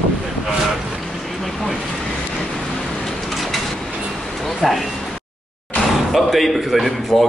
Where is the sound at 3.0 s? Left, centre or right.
Centre.